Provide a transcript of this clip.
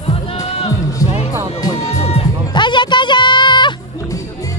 가자 가자.